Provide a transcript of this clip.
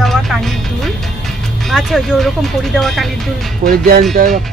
দেওয়া কানের দুল আছে, ওই যে ওরকম কড়ি দেওয়া কানের দুল। করে দেন।